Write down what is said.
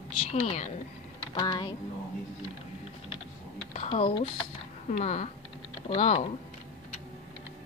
Chan by Post Malone.